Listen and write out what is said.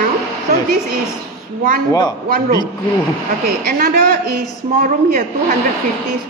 So this is one room. Big room. Okay, another is small room here, 250.